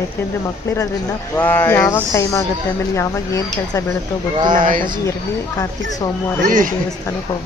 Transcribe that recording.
ಯಾಕೆಂದರೆ ಮಕ್ಕಳಿರೋದ್ರಿಂದ ಯಾವಾಗ ಟೈಮ್ ಆಗುತ್ತೆ, ಆಮೇಲೆ ಯಾವಾಗ ಏನು ಕೆಲಸ ಬೀಳುತ್ತೋ ಗೊತ್ತಿಲ್ಲ. ಹಾಗಾಗಿ ಎರಡನೇ ಕಾರ್ತಿಕ್ ಸೋಮವಾರ ದೇವಸ್ಥಾನಕ್ಕೆ ಹೋಗ್ಬೇಕು.